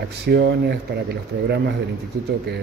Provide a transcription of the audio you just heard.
Acciones para que los programas del instituto que